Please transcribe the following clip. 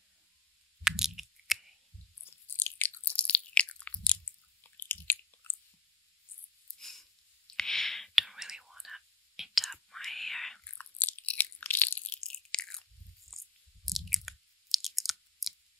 Okay. Don't really wanna eat up my hair.